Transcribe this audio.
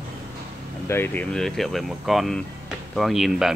Ở đây thì em giới thiệu về một con, các bác nhìn bảng.